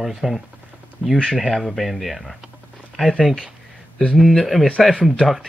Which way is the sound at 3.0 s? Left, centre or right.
Centre.